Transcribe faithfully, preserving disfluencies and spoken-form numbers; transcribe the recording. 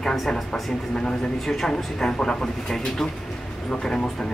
Alcance a las pacientes menores de dieciocho años y también por la política de YouTube, pues no queremos tener.